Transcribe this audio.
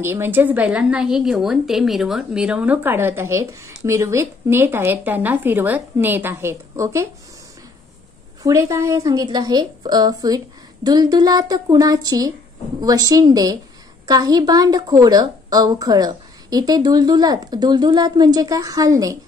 म्हणजेच बैलांनाही घेऊन ते मिरवणूक काढत आहेत, मिरवीत नेत आहेत, त्यांना फिरवत नेत आहेत. ओके, पुढे काय आहे सांगितलं आहे फीट. दुलदुलात कुणाची वशिंडे, काही बांड खोड अवखळ. इथे दुलदुलात, दुलदुलात म्हणजे काय? हालणे.